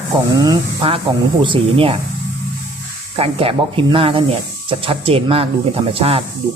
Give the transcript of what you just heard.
ของพระของหลวงปู่ศรีเนี่ย การแกะบล็อกพิมพ์หน้าท่านเนี่ยจะชัดเจนมากดูเป็นธรรมชาติดู